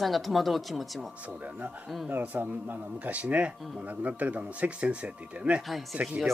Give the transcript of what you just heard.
さんが戸惑う気持ちも。そうだよな。だからさ、昔ね、もう亡くなったけど、関先生って言ったよね。はい、関秀夫。